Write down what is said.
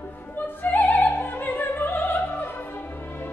What.